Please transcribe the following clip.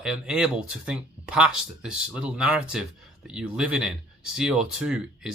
unable to think past this little narrative that you're living in. CO2 is